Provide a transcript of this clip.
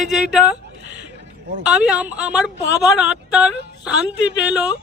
যেটা আমি আমার বাবার আত্মার শান্তি পেল।